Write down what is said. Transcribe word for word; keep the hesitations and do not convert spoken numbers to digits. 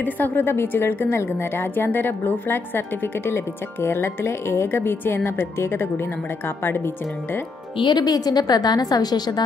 സൗഹൃദ ബീച്ചുകൾക്ക് നൽകുന്ന രാജ്യാന്തര blue flag certificate ലഭിച്ച കേരളത്തിലെ ഏക ബീച്ച് എന്ന പ്രത്യേകത കൂടി നമ്മുടെ കാപ്പാട് ബീച്ചിനുണ്ട്. ഈ ഒരു ബീച്ചിന്റെ പ്രധാന സവിശേഷത.